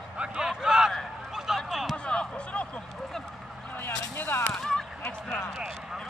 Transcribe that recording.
Tak jest! Puść to! Szeroko, szeroko! Nie da, Jarek, nie da! Ekstra!